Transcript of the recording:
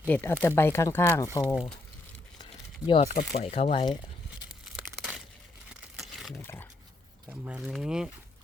เด็ดเอาแต่ใบข้างๆพอ ยอดก็ปล่อยเขาไว้ นะคะ ประมาณนี้